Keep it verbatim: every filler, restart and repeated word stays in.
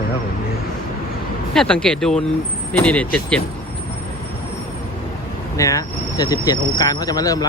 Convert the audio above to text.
ครับผมนี่ เนี่ยสังเกตดูนี่นี่นี่เจ็ดเจ็ด เนี่ยเจ็ดสิบเจ็ดองค์การเขาจะมาเริ่มรับ